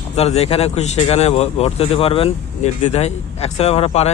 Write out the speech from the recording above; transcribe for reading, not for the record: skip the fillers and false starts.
আপনারা যেখানে খুশি সেখানে ভর্তি হতে পারবেন নির্দ্বিধায়। 100 টাকা ভাড়া পার।